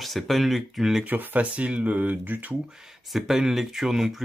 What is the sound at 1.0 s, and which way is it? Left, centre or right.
Speech, right.